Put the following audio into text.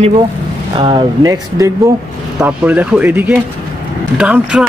নিব আর নেক্সট দেখব। তারপরে দেখো এদিকে ডাম্প।